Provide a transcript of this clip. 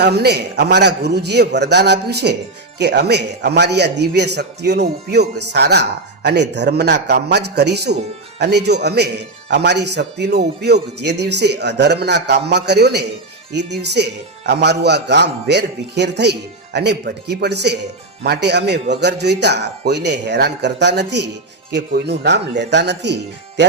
અમને અમારા ગુરુજીએ વરદાન આપ્યું છે કે અમે અમારી આ દિવ્ય શક્તિઓનો ઉપયોગ સારા અને ધર્મના કામમાં જ કરીશું, અને જો અમે અમારી શક્તિનો ઉપયોગ જે દિવસે અધર્મના કામમાં કર્યો ને એ દિવસે અમારું આ ગામ વેર વિખેર થઈ અને ભટકી પડશે. માટે અમે વગર જોઈતા કોઈને હેરાન કરતા નથી કે કોઈનું નામ લેતા નથી. ત્યારે.